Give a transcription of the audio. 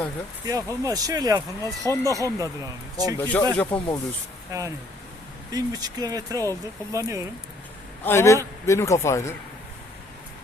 Kanka? Yapılmaz. Şöyle yapılmaz. Honda Honda'dır abi. Honda, Çünkü ben Japon malı diyorsun. Yani 1,5 kilometre oldu kullanıyorum. Aynı benim kafa aynı.